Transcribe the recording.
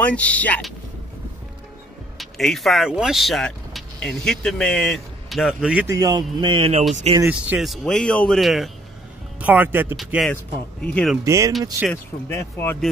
One shot. And he fired one shot and hit the man, hit the young man that was in his chest way over there, parked at the gas pump. He hit him dead in the chest from that far distance.